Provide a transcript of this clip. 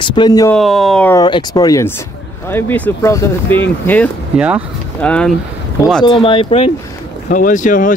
Explain your experience. I'm be so proud of being here. Yeah. And also my friend. What's your